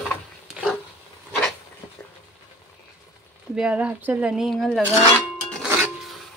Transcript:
ꯇꯨꯕꯤꯌꯥꯗ ꯍꯥꯞꯆꯤꯜꯂꯅꯤ ꯏꯪꯍꯜꯂꯒ꯫